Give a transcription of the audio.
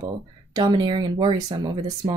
Domineering and worrisome over the small.